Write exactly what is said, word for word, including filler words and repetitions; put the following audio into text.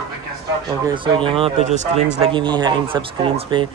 Okay, सो यहाँ पे जो स्क्रीन्स लगी हुई हैं, इन सब स्क्रीन्स पे।